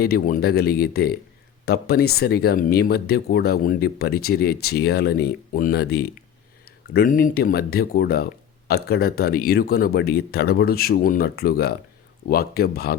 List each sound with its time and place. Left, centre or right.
0.0 s speech: left